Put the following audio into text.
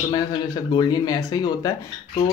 तो मैंने समझा शायद गोल्डियन में ऐसा ही होता है। तो